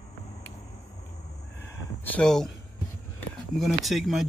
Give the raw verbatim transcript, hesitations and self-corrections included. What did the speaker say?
So I'm gonna take my